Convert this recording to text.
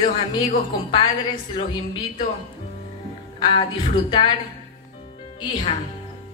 Amigos, compadres, los invito a disfrutar, hija.